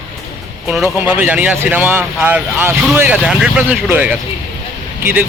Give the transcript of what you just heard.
কোনো রকমভাবে জানি না সিনেমা আর শুরু হয়ে গেছে, 100% শুরু হয়ে গেছে। কি দেখ।